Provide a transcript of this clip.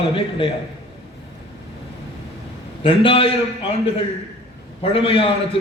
கிடையாது. 2000 ஆண்டுகள் பழமையான.